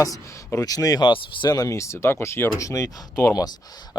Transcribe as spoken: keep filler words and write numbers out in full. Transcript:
Ручний газ, все на місці. Також є ручний тормоз.